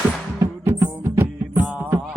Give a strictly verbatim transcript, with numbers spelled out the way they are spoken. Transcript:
পঙ্খী নাই।